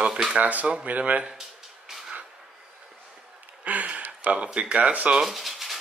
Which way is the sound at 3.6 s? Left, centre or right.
Right.